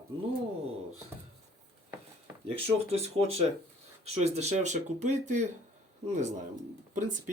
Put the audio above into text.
Ну, якщо хтось хоче щось дешевше купити, ну, не знаю. В принципі,